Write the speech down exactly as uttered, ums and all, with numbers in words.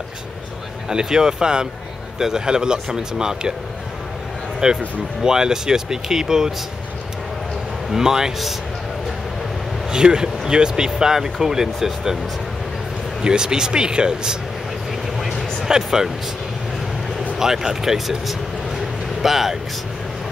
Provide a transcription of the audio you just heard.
And if you're a fan, there's a hell of a lot coming to market. Everything from wireless U S B keyboards, mice, U S B fan cooling systems, U S B speakers, headphones, iPad cases, bags.